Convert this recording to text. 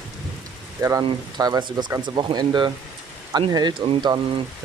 Der dann teilweise über das ganze Wochenende anhält und dann.